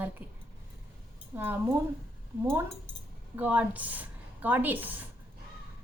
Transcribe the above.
இருக்குது. Moon gods, goddess.